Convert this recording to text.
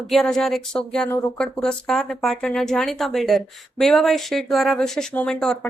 11,111નો રોકડ પુરસ્કાર અને પાટણના જાણીતા બિલ્ડર બેવાભાઈ શેઠ દ્વારા વિશેષ મોમેન્ટો અર્પણ.